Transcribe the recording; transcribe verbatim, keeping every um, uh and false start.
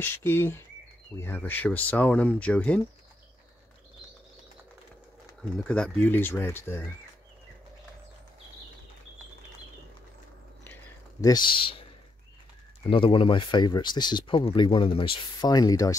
We have a Shirasawanum Johin. And look at that Bewley's Red there. This, another one of my favourites. This is probably one of the most finely diced.